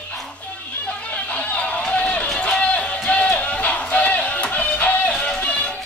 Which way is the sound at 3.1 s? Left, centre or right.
Left.